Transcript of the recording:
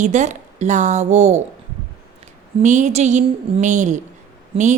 இதர் லாவோ. மேஜையின் மேல்.